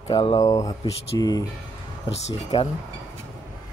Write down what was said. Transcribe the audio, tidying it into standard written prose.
Kalau habis dibersihkan.